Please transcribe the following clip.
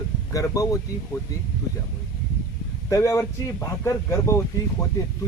गर्भवती होते तुझ्यामुळे. तव्यावरची भाकर गर्भवती होते.